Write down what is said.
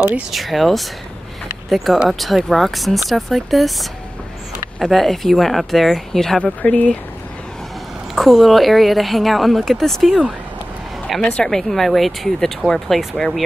All these trails that go up to like rocks and stuff like this. I bet if you went up there, you'd have a pretty cool little area to hang out and look at this view. I'm gonna start making my way to the tour place where we